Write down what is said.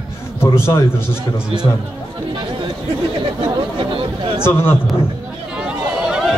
Poruszali troszeczkę razem z nami. Co wy na to?